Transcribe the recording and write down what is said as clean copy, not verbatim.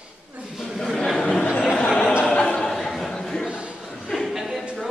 And then drove.